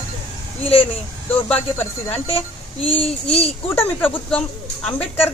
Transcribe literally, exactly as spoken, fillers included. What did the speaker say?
వీలేని దౌర్భాగ్య పరిస్థితి. అంటే ఈ ఈ కూటమి ప్రభుత్వం అంబేద్కర్.